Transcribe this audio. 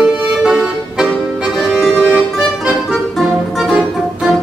(no speech)